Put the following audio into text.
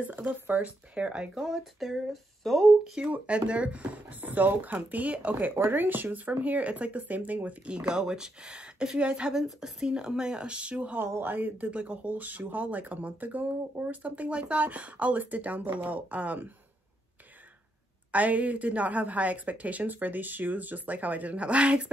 The first pair I got, they're so cute and they're so comfy. Okay, ordering shoes from here, it's like the same thing with Ego, which if you guys haven't seen my shoe haul, I did like a whole shoe haul like a month ago or something like that. I'll list it down below. I did not have high expectations for these shoes, just like how I didn't have high expectations.